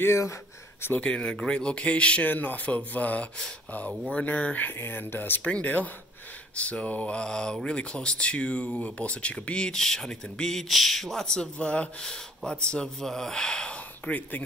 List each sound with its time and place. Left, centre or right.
0.0 s speech: left
0.9 s speech: left
2.2 s speech: left
4.7 s speech: left
5.5 s speech: left
12.0 s speech: centre
14.0 s speech: left